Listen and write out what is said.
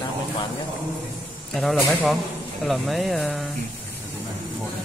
Ở đâu là máy khoan? Đó là máy.